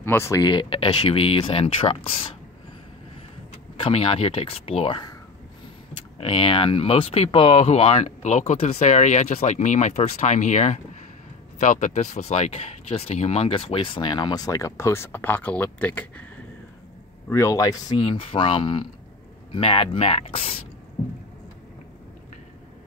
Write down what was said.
Mostly SUVs and trucks coming out here to explore. And most people who aren't local to this area, just like me, my first time here, felt that this was like just a humongous wasteland, almost like a post-apocalyptic real-life scene from Mad Max.